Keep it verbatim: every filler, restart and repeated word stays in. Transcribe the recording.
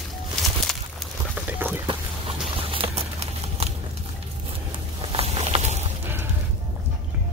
Dapat ibu ya.